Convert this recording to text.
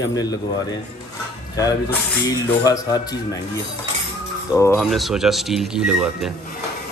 हमने लगवा रहे हैं। खैर अभी तो स्टील, लोहा, हर चीज़ महंगी है, तो हमने सोचा स्टील की ही लगवाते हैं।